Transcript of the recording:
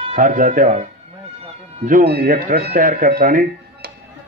हर जातेवाळ। जो एक ट्रस्ट तयार करतानी।